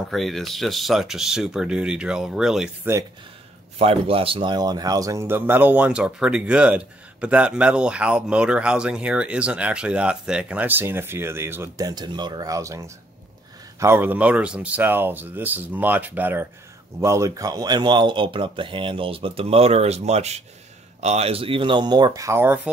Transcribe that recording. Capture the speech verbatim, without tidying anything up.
Concrete is just such a super duty drill, really thick fiberglass nylon housing. The metal ones are pretty good, but that metal motor housing here isn't actually that thick, and I've seen a few of these with dented motor housings. However, the motors themselves, this is much better welded, and well, I'll open up the handles, but the motor is much, uh, is even though more powerful,